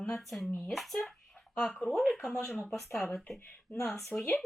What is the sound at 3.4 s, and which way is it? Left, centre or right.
Speech, left.